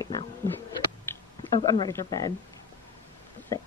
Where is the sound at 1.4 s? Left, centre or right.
Centre.